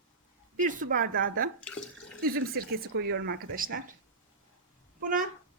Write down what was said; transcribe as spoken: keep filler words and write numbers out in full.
Bir su bardağı da üzüm sirkesi koyuyorum arkadaşlar. Buna